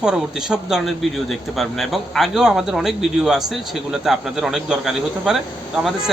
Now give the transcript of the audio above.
পরবর্তী সব ধরনের ভিডিও দেখতে পারবেন। এবং আগেও আমাদের অনেক ভিডিও আছে, সেগুলোতে আপনাদের অনেক দরকারি হতে পারে। তো আমাদের